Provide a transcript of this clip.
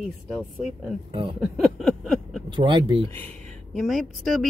He's still sleeping. Oh. That's where I'd be. You might still be.